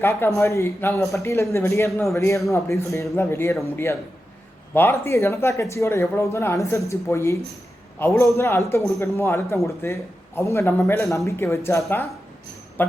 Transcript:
காக்கா மாதிரி நாங்கள் பட்டியலிருந்து வெளியேறணும் வெளியேறணும் அப்படின்னு சொல்லியிருந்தால் வெளியேற முடியாது. பாரதிய ஜனதா கட்சியோட எவ்வளோ தூரம் அனுசரித்து போய் அவ்வளோ தூரம் அழுத்தம் கொடுக்கணுமோ அழுத்தம் கொடுத்து அவங்க நம்ம மேலே நம்பிக்கை வச்சா தான்.